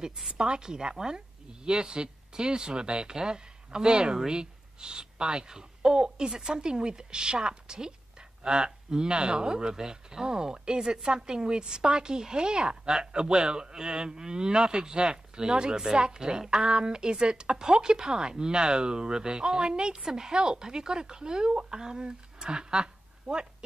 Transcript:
Bit spiky, that one. Yes, it is, Rebecca. Very spiky. Or is it something with sharp teeth? No, Rebecca. Oh, is it something with spiky hair? Well, not exactly, Not Rebecca. exactly. Is it a porcupine? No, Rebecca. Oh, I need some help. Have you got a clue? What